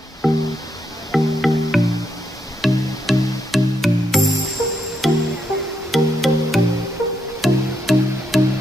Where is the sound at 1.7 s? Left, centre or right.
Left.